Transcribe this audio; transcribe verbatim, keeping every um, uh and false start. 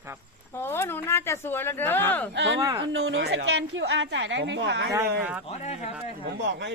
ครับ โหหนูน่าจะสวยแล้วเด้อ เพราะว่า หนูหนูสแกน คิว อาร์ จ่ายได้ไหมคะ ได้ครับ อ๋อได้ครับได้ครับ ผมบอกให้